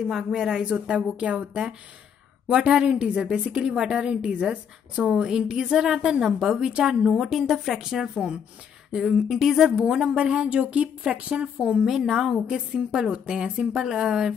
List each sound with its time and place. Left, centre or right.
0.0 s a woman's voice: centre
2.4 s a woman's voice: centre
7.2 s a woman's voice: centre
9.8 s speech: centre
11.8 s a woman's voice: centre